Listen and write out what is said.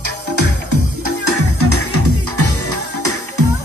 (no speech)